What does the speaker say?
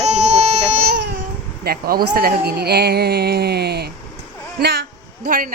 গিনি করছে, দেখো দেখো অবস্থা দেখো গিনির। না ধরে না।